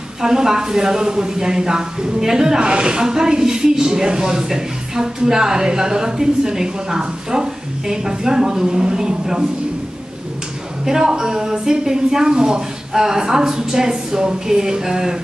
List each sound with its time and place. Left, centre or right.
0.2 s speech: centre
10.9 s speech: centre